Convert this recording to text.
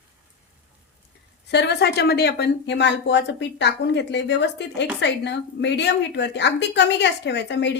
सर्व साच्यामध्ये आपण हे मालपुआचं पीठ टाकून घेतले. व्यवस्थित एक साईडनं मीडियम हीटवरती, अगदी कमी गॅस ठेवायचा, मीडियम.